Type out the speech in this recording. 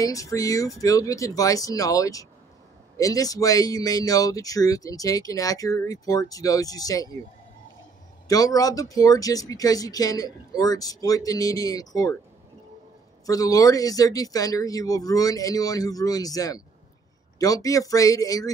For you, filled with advice and knowledge. In this way you may know the truth and take an accurate report to those who sent you. Don't rob the poor just because you can, or exploit the needy in court. For the Lord is their defender. He will ruin anyone who ruins them. Don't be afraid angry